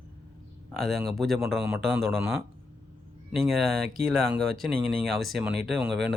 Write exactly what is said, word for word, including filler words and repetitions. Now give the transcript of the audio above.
அது அங்கே பூஜை பண்ணுறவங்க மட்டும் தான் தொடணும். நீங்கள் கீழே அங்கே வச்சு நீங்கள் நீங்கள் அவசியம் பண்ணிவிட்டு உங்கள் வேண்டு.